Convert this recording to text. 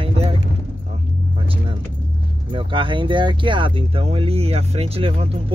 Ainda é, ó, patinando. Meu carro ainda é arqueado, então ele a frente levanta um pouco.